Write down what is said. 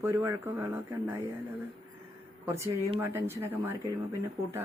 ഒരു വഴക്കോ ബഹളമൊക്കെ ഉണ്ടായാലത് കുറച്ച് കഴിയുമ്പോൾ ആ ടെൻഷനൊക്കെ മാറിക്കഴിയുമ്പോൾ പിന്നെ കൂട്ടാ.